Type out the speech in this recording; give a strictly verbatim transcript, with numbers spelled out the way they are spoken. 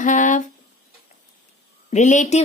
Have relative.